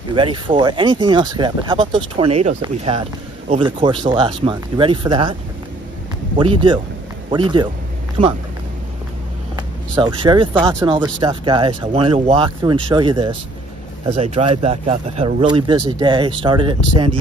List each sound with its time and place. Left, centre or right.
0.1 s speech: centre
6.3 s speech: centre
9.9 s speech: centre